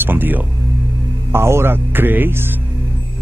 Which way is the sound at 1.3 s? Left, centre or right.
Right.